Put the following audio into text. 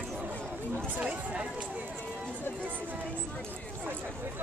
So this is.